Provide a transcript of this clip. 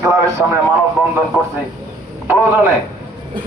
ক্লাবের সামনে মানববন্ধন করছি। প্রয়োজনে।